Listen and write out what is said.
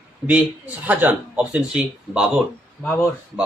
B Shahjahan, option C Babur. Babur.